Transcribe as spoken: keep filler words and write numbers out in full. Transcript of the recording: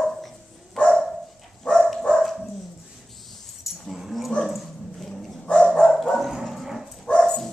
(no speech)